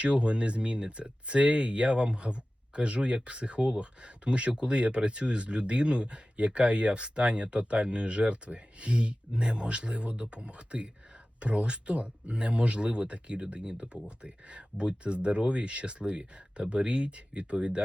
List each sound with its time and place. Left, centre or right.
0.0 s speech: right